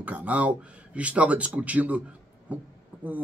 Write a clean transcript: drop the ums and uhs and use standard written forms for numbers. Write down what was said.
Canal. A gente estava discutindo o